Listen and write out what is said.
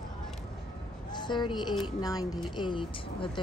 $38.98, but